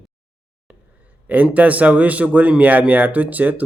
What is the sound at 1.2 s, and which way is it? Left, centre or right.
A man's voice, right.